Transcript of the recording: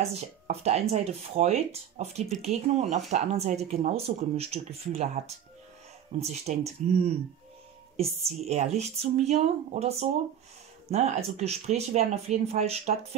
Sich auf der einen Seite freut auf die Begegnung und auf der anderen Seite genauso gemischte Gefühle hat und sich denkt, ist sie ehrlich zu mir oder so? Ne? Also Gespräche werden auf jeden Fall stattfinden.